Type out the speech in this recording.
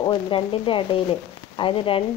രണ്ടിന്റെ ഇടയിൽ, അതായത് രണ്ട്.